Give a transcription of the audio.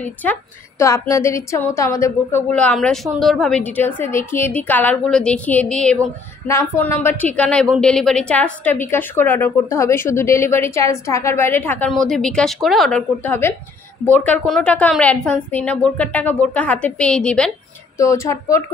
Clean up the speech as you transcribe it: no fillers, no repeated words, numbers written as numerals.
ইচ্ছা। তো আপনাদের ইচ্ছা মতো আমাদের বোরকাগুলো আমরা সুন্দরভাবে ডিটেলসে দেখিয়ে দিই, কালারগুলো দেখিয়ে দিই এবং নাম, ফোন নাম্বার, ঠিকানা এবং ডেলিভারি চার্জটা বিকাশ করে অর্ডার করতে হবে। শুধু ডেলিভারি চার্জ ঢাকার বাইরে, ঢাকার মধ্যে বিকাশ করে অর্ডার করতে হবে। বোরকার কোনো টাকা আমরা অ্যাডভান্স নিই না, বোরকার টাকা বোরকা হাতে পেয়েই দিবেন। তো ঝটপট।